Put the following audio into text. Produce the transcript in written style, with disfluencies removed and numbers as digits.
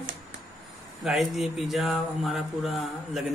Guys ये pizza हमारा पूरा लगने।